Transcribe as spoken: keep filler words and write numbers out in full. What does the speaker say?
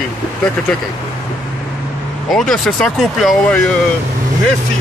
Čekaj, čekaj. Ovde se sakuplja ovaj, e, nesi.